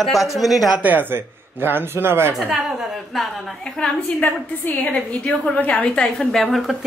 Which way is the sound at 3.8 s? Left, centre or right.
Centre.